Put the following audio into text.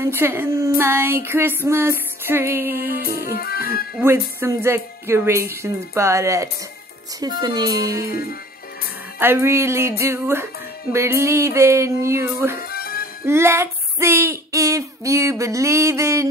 And trim my Christmas tree with some decorations bought at Tiffany. I really do believe in you. Let's see if you believe in.